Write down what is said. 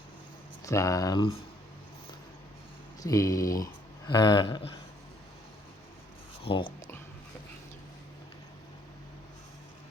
3 4 5 6